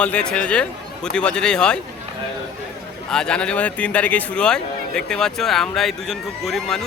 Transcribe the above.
থেকে ছেড়েছে, প্রতি বছরেই হয়। আর জানুয়ারি মাসের 3 তারিখেই শুরু হয়। দেখতে পাচ্ছ আমরা এই দুজন খুব গরিব মানুষ।